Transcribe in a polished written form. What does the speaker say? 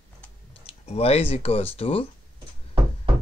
Y is equals to.